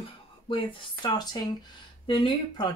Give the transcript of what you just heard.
With starting the new project.